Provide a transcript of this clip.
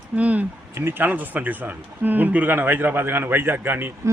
ఎన్ని ఛానల్స్ వస్తాను చేస్తున్నారు. గుంటూరు కానీ, హైదరాబాద్ కానీ, వైజాగ్ కానీ.